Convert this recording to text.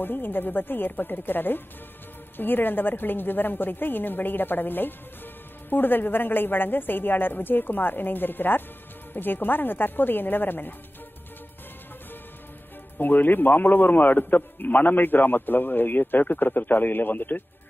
மோதி இந்த விபத்து ஏற்பட்டிருக்கிறது. உயிரிழந்தவர்களின் விவரம் குறித்து இன்னும் வெளியிடப்படவில்லை. கூடுதல் விவரங்களை வழங்க செய்தியாளர் விஜயகுமார் இணைந்திருக்கிறார். விஜயகுமார், அங்கு தற்போதைய நிலவரம் என்ன? உங்களில் மாமல்லபுரம் அடுத்த மணமை கிராமத்துல கிழக்கு கடற்கரை சாலையில வந்துட்டு